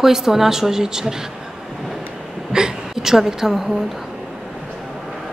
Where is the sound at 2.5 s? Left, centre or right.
Centre.